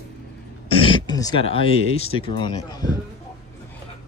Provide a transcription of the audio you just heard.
It's got an IAA sticker on it.